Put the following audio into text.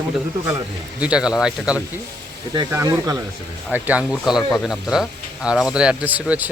দুটো কালার ভাইয়া। দুইটা কালার। আরেকটা কালার কি? এটা একটা আঙ্গুর কালার আছে ভাইয়া। আরেকটা আঙ্গুর কালার পাবেন আপনারা। আর আমাদের অ্যাড্রেসটি রয়েছে।